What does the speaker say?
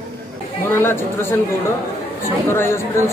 ମୋ ନାଁ ହେଲା ଚିତ୍ରସେନ ଗୌଡ଼, ଶଙ୍କର I hospital.